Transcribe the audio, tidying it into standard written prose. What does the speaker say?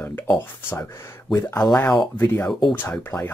Off. So with allow video autoplay.